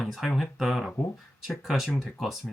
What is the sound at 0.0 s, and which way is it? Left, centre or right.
Speech, centre.